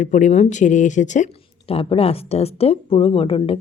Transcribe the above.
পরিমাণ ছেড়ে এসেছে। তারপরে আস্তে আস্তে পুরো মটনটাকে।